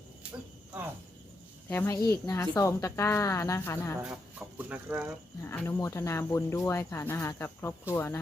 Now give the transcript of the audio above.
แถมให้อีกนะคะสองตะกร้านะคะนะคะ ครับ ขอบคุณนะครับ นะคะอนุโมทนาบุญด้วยค่ะนะคะ กับครอบครัวนะคะ